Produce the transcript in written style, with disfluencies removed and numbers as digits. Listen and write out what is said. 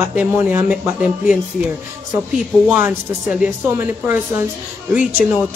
Back them money and make back them plane fare. So people want to sell. There's so many persons reaching out.